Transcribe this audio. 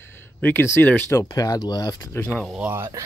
We can see there's still pad left. There's not a lot.